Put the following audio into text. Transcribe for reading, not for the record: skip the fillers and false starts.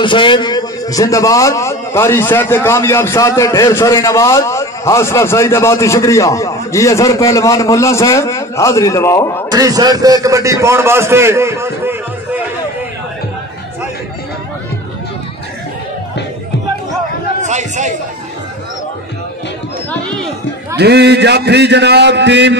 साहब जिंदाबाद, कारी साहब के कामयाब साथ ढेर सारे नवाज, हौसला अफजाई दा बहुत ही शुक्रिया जी। अजहर पहलवान मुल्ला साहब हाजिरी लवाओ। दूसरी साइड ते कबड्डी पाउण वास्ते जी जाफी जनाब टीम।